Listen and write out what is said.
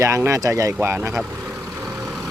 ยางน่าจะใหญ่กว่านะครับ